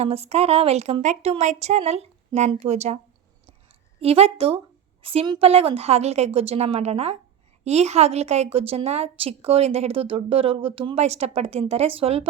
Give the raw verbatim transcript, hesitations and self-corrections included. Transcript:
ನಮಸ್ಕಾರ, welcome back to my channel. ನಾನು ಪೂಜಾ. ಇವತ್ತು ಸಿಂಪಲಾಗಿ ಒಂದು ಹಾಗಲಕಾಯಿ ಗೊಜ್ಜನ್ನು ಮಾಡೋಣ. ಈ ಹಾಗಲಕಾಯಿ ಗೊಜ್ಜನ್ನು ಚಿಕ್ಕವರಿಂದ ಹಿಡಿದು ದೊಡ್ಡೋರವರೆಗೂ ತುಂಬ ಇಷ್ಟಪಟ್ಟು ತಿಂತಾರೆ. ಸ್ವಲ್ಪ.